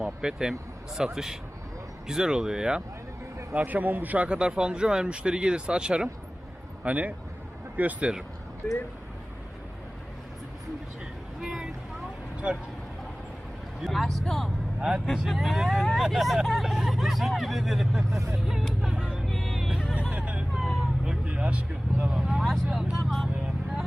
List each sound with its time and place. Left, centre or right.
0.0 s a man's voice: centre
3.5 s a man's voice: right
11.3 s speech: centre
13.8 s speech: centre
18.4 s music: centre
19.3 s music: centre
19.6 s hubbub: centre
20.6 s vehicle: centre
22.1 s vehicle: centre
22.6 s speech: centre